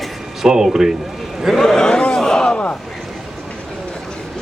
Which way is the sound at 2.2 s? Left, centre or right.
Centre.